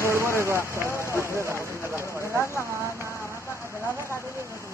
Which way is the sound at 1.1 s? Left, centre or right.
Right.